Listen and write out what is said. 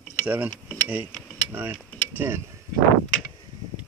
7, 8, 9, 10.